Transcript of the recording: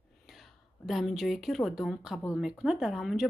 Дар ҳамин ҷое ки роддом қабул мекунад, дар ҳамон ҷо.